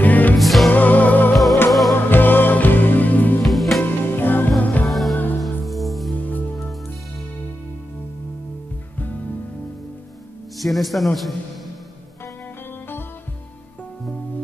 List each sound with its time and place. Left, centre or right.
0.0 s music: left
0.4 s music: centre
0.7 s music: left
1.3 s music: centre
2.0 s music: left
3.4 s music: centre
3.8 s music: left
4.8 s music: centre
6.1 s music: left
10.6 s a man's voice: centre